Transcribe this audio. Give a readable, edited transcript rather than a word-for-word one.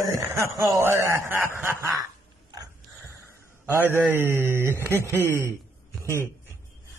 Adai.